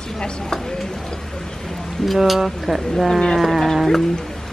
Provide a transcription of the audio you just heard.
Look at them.